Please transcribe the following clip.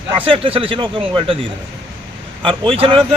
পাশে একটা ছেলে ছিল, ওকে মোবাইলটা দিয়ে দিলাম। আর ওই ছেলেটাতে।